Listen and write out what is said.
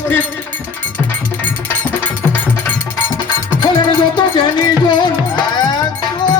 হলেন যত জ্ঞানী জন।